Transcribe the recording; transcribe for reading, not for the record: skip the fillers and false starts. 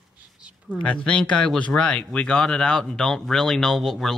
I think I was right. We got it out and don't really know what we're